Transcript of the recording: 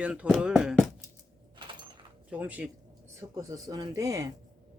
면토를 조금씩 섞어서 쓰는데.